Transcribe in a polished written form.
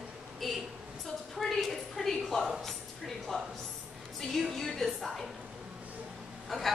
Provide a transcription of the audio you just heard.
8. So it's pretty close. It's pretty close. So you decide. Okay.